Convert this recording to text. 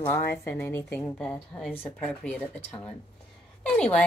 Life and anything that is appropriate at the time. Anyway,